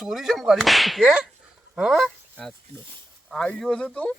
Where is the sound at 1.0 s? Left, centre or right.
Centre.